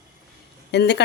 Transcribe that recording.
ఎందుకంటే.